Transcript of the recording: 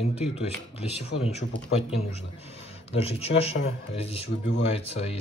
Винты, то есть для сифона ничего покупать не нужно. Дальше чаша, здесь выбивается.